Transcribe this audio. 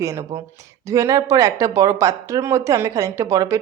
ধুয়ে নেবো। ধুয়ে নেওয়ার পর একটা বড় পাত্রের মধ্যে আমি খানিকটা বরফের।